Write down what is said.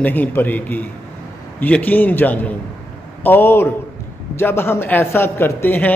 नहीं पड़ेगी, यकीन जानो। और जब हम ऐसा करते हैं।